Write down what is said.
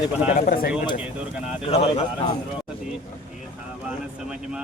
ధూమకేతుర్గణాధిపో బాలచంద్రోపతి ఏథావానస్య మహిమా.